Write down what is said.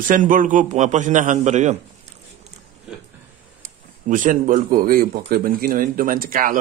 हुसेन बोल्टको पसिना खानु पर्यो। यो हुसेन बोल्टको हो कि यो पक्कै पनि, किनभने त्यो मान्छे कालो।